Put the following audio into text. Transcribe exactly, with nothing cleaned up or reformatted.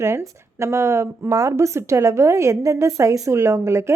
Friends, நம்ம மார்பு சுற்றளவு எந்தெந்த சைஸ் உள்ளவங்களுக்கு.